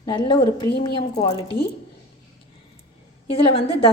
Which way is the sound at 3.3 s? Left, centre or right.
Left.